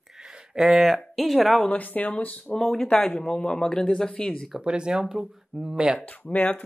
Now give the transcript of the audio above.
Em geral, nós temos uma unidade, uma grandeza física. Por exemplo, metro. Metro.